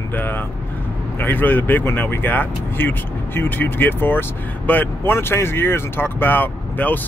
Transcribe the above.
And you know, he's really the big one that we got. Huge, huge, huge get for us. But I want to change gears and talk about Velci.